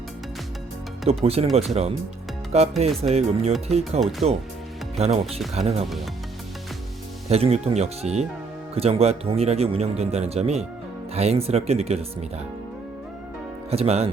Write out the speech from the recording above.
또 보시는 것처럼 카페에서의 음료 테이크아웃도 변함없이 가능하고요. 대중교통 역시 그전과 동일하게 운영된다는 점이 다행스럽게 느껴졌습니다. 하지만